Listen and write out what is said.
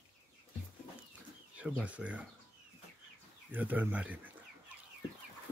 쉬어봤어요. 8마리입니다.